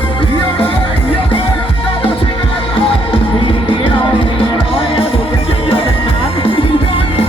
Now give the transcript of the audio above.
เยอะเลยเยอะเลยได้มาช่วยกัน พี่เดียวร้อยดูเยอะๆนานๆ